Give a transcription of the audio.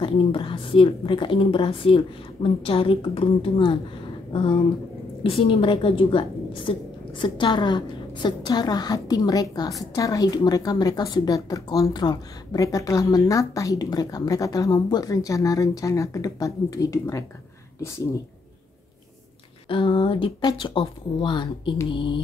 Ingin berhasil, mereka ingin berhasil mencari keberuntungan. Di sini mereka juga secara hati mereka, secara hidup mereka, mereka sudah terkontrol. Mereka telah menata hidup mereka, mereka telah membuat rencana-rencana ke depan untuk hidup mereka di sini. Di Page of Wand ini.